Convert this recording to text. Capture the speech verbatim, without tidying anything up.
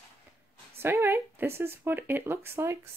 So anyway, this is what it looks like.